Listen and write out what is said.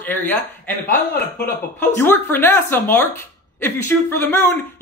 area, and if I want to put up a poster— You work for NASA, Mark! If you shoot for the moon,